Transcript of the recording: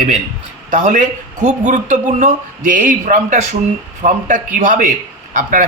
দেবেন। তাহলে খুব গুরুত্বপূর্ণ যে এই ফর্মটা কিভাবে আপনারা।